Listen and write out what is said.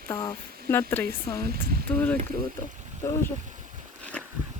Став на три саме. Це дуже круто. Дуже.